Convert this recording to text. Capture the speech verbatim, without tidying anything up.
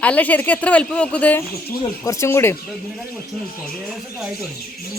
അല്ല, ശരിക്കും എത്ര വലിപ്പം നോക്കുന്നത്? കുറച്ചും കൂടി. ഇതിനെക്കാളും കുറച്ചുകൂടി എളുപ്പം. ഏകദേശം ആയി തുടങ്ങി.